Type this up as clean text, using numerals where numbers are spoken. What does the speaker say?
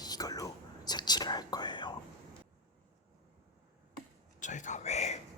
이걸로 색칠을 할 거예요. 저희가 왜